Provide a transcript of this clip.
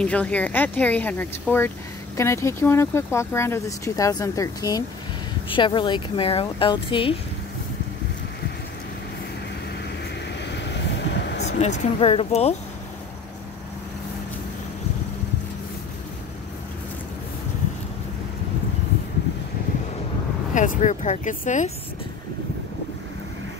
Angel here at Terry Henricks Ford. Gonna take you on a quick walk around of this 2013 Chevrolet Camaro LT. This one is convertible. Has rear park assist.